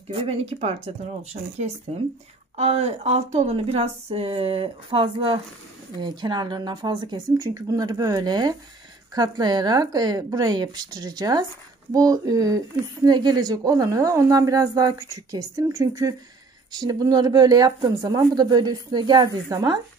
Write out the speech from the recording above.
Gibi ben iki parçadan oluşanı kestim. Altta olanı biraz fazla, kenarlarından fazla kestim. Çünkü bunları böyle katlayarak buraya yapıştıracağız. Bu üstüne gelecek olanı ondan biraz daha küçük kestim. Çünkü şimdi bunları böyle yaptığım zaman bu da böyle üstüne geldiği zaman.